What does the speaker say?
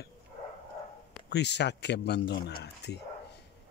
Quei sacchi abbandonati.